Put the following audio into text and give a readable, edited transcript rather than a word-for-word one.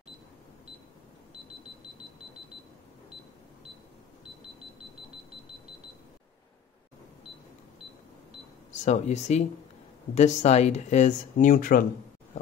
So you see, this side is neutral.